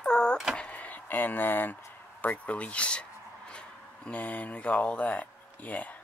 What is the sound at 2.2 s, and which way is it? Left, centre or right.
Speech, left.